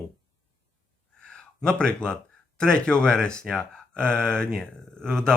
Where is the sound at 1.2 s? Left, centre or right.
Centre.